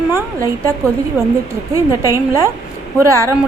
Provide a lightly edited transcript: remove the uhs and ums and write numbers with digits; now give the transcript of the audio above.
லைட்டாக கொதி வந்துட்டுருக்கு. இந்த டைமில் ஒரு அரை